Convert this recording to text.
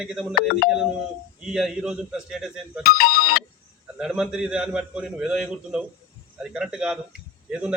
క్రితం ఉన్నది ఏంది? ఇలా నువ్వు ఈ రోజు ఉన్న స్టేటస్ ఏంది? నడమంత్రి దాన్ని పట్టుకొని నువ్వు ఏదో ఎగురుతున్నావు, అది కరెక్ట్ కాదు. ఏదున్నా.